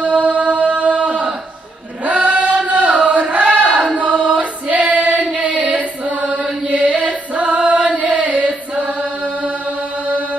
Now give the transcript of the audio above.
Рано, рано, сенется, не сонется.